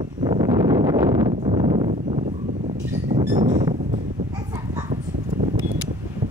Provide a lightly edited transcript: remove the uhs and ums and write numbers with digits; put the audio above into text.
That's a butt.